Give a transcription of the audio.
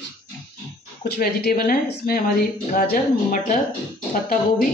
कुछ वेजिटेबल हैं इसमें हमारी गाजर, मटर, पत्ता गोभी।